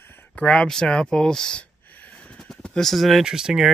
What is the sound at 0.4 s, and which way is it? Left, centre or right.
Speech, centre.